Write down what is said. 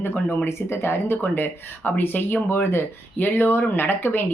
கொண்டு உம்முடைய சித்தத்தை அறிந்து கொண்டு அப்படி செய்யும் பொழுது எல்லோரும் நடக்க வேண்டிய.